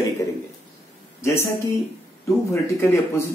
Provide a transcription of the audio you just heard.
करेंगे। जैसा कि two vertically opposite.